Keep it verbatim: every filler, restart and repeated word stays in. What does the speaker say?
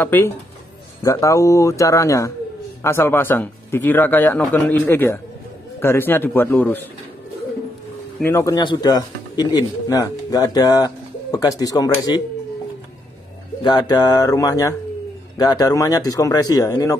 Tapi nggak tahu caranya, asal pasang, dikira kayak noken in ya, garisnya dibuat lurus. Ini nokennya sudah in in. Nah, nggak ada bekas diskompresi, nggak ada rumahnya, nggak ada rumahnya diskompresi ya. Ini.